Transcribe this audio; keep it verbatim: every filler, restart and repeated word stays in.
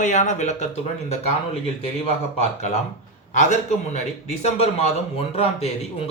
முழுமையான விளக்கத்துடன் இந்த காணொலியில் தெளிவாக பார்க்கலாம். அதற்கு முன்னாடி டிசம்பர் மாதம் ஒன்றாம் தேதி உங்கள்.